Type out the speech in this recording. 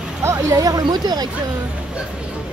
Oh, il a l'air le moteur avec.